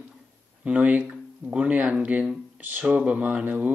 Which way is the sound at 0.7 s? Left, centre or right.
Centre.